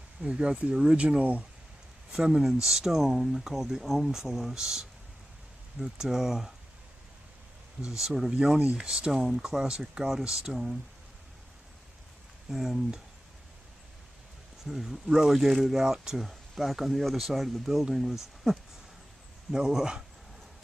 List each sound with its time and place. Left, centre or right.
0.2 s speech: centre
2.1 s speech: centre
8.0 s speech: centre
9.1 s speech: centre
12.4 s speech: centre
14.6 s speech: centre